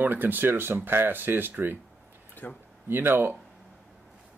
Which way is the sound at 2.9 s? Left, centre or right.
Right.